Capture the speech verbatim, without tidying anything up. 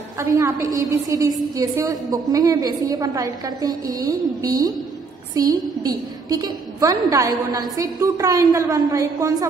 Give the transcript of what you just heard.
अब यहाँ पे A B C D जैसे बुक में है वैसे ही अपन राइट करते हैं, A B C D, ठीक है। वन डायगोनल से टू ट्रायंगल बन रहा है, कौन सा?